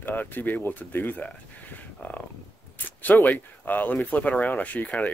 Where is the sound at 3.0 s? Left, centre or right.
Left.